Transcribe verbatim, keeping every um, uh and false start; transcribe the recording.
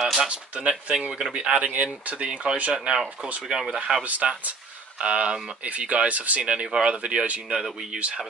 Uh, that's the next thing we're going to be adding in to the enclosure. Now, of course, we're going with a Habistat. Um, if you guys have seen any of our other videos, you know that we use Habistat.